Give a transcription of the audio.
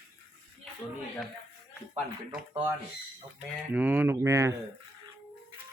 ตัวนี้ก็สิปั้นเป็นนกต้อนี่นกแม่ อ๋อนกแม่ เออ